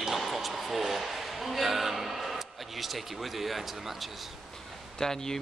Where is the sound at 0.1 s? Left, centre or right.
Centre.